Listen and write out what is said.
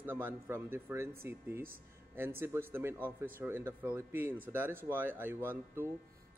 Naman from different cities, and Cebu is the main office here in the Philippines. So that is why I want to